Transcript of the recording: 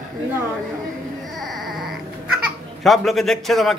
না না। সব লোকে দেখছে তোমাকে।